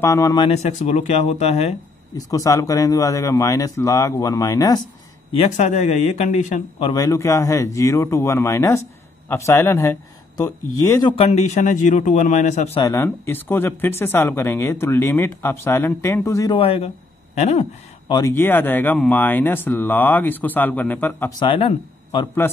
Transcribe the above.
Upon 1 minus x बोलो क्या होता है, इसको सॉल्व करें तो आ जाएगा minus log 1 minus x आ जाएगा, ये कंडीशन। और वैल्यू क्या है, 0 to 1 minus epsilon है। तो ये जो कंडीशन है 0 to 1 minus epsilon, इसको जब फिर से सॉल्व करेंगे तो limit epsilon tend to 0 आएगा, है ना, और ये आ जाएगा माइनस लॉग, इसको सॉल्व करने पर अपसाइलन और प्लस।